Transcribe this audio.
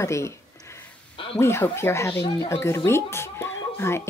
We hope you're having a good week.